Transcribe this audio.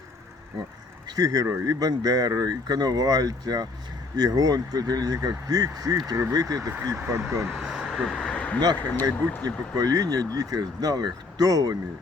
О, всі герої, і Бандеру, і Коновальця, і Гонту, Железняка, всіх зробити такий пантеон, щоб наше майбутнє покоління, діти знали, хто вони.